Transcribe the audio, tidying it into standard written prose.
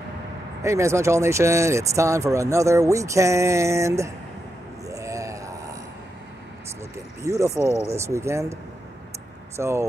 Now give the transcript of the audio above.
Hey, Man's Montreal Nation, it's time for another weekend. Yeah, it's looking beautiful this weekend. So,